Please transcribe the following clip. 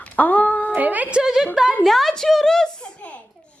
Aa, evet çocuklar, ne açıyoruz? Köpek.